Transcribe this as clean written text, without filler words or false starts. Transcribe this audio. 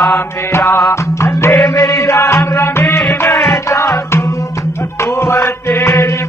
मेरा। ले मेरी राम रमी मैं जा सूं, तू और तेरी।